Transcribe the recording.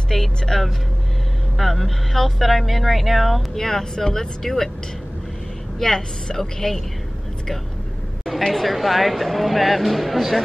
State of health that I'm in right now. Yeah, so let's do it. Yes, okay, let's go. I survived OMM.